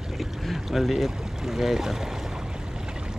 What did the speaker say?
Maliit. Okay, ito.